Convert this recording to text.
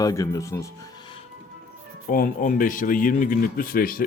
gömüyorsunuz. 10, 15 ya da 20 günlük bir süreçte.